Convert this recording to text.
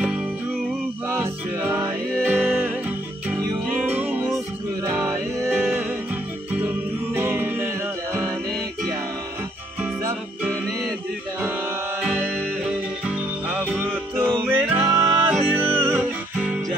तुम पास आए यूं मुस्कुराए, तुमने न जाने क्या सपने दिखाए। अब तो मेरा दिल।